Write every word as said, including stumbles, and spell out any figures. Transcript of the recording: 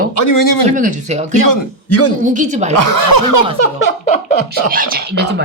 아니, 왜냐면 설명해 주세요. 그냥 이건 이건 우기지 말고 다 설명하세요. 죽여야지 이러지.